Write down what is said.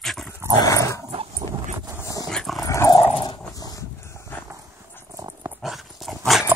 (no speech)